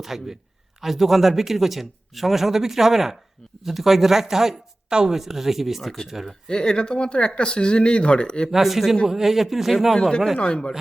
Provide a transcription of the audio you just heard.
থাকবে। আজ দোকানদার বিক্রি করছেন, সঙ্গে সঙ্গে তো বিক্রি হবে না, যদি কয়েকদিন রাখতে হয় তাও রেখে বিক্রি করতে পারবে। এটা তো মাত্র একটা সিজনেই ধরে, না, সিজন এপ্রিল থেকে নভেম্বর, মানে নভেম্বর।